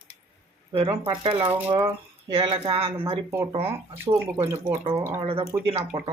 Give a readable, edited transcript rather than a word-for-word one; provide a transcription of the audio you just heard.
வெறும் பட்டை, லவங்கம், ஏலக்காய் அந்த மாதிரி போட்டோம். சோம்பு கொஞ்சம் போட்டோம், அவ்வளோதான். புதினா போட்டோம்.